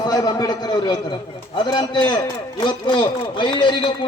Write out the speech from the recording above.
ಸಾಹೇಬ್ ಅಂಬೇಡ್ಕರ್ ಅವರು ಹೇಳ್ತಾರೆ. ಅದರಂತೆ ಇವತ್ತು ಮಹಿಳೆಯರಿಗೂ ಕೂಡ.